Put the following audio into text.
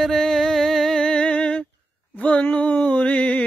रे वो नूरी।